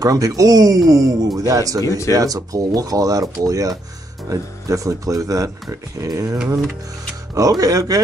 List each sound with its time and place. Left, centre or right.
0.0 s speech: right
1.9 s speech: left
2.1 s speech: right
7.3 s speech: right